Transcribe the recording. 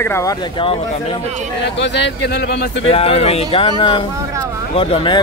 Grabar de aquí abajo también. La cosa es que no lo vamos a subir La todo. Mexicana, Gordomel.